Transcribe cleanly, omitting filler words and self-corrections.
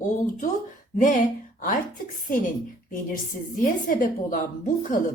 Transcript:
Oldu ve artık senin belirsizliğe sebep olan bu kalıbı.